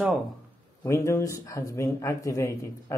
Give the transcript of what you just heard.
So, Windows has been activated.